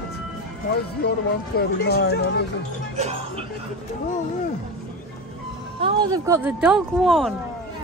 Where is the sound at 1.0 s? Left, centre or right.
Left.